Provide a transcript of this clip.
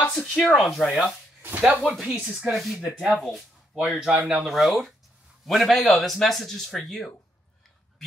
Secure, Andrea. That wood piece is going to be the devil while you're driving down the road. Winnebago, this message is for you.